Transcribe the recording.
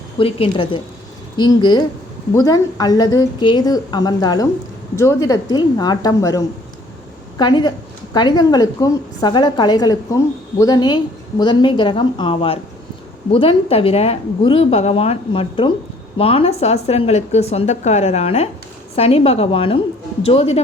குறிக்கின்றது. இங்கு புதன் அல்லது கேது அமர்ந்தாலும் ஜோதிடத்தில் நாட்டம் வரும். கணிதங்களுக்கும் சகல கலைகளுக்கும் புதனே முதன்மை கிரகம் ஆவார். புதன் தவிர குரு பகவான் மற்றும் வான சாஸ்திரங்களுக்கு சொந்தக்காரரான சனி பகவானும் ஜோதிட.